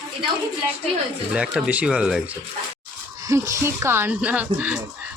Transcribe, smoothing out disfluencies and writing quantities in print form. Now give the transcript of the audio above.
এটাও খুব ব্ল্যাকই হয়েছে। ব্ল্যাকটা বেশি ভালো লাগছে। কি কান্না।